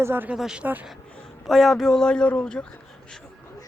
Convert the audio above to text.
Arkadaşlar. Bayağı bir olaylar olacak. Şu.